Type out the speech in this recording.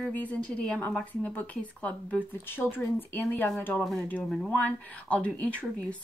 Reviews, and today I'm unboxing the Bookcase Club, both the children's and the young adult. I'm going to do them in one. I'll do each review.